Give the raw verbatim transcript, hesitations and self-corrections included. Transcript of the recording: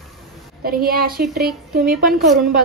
तर ही अशी ट्रिक तुम्ही पण करून बघा.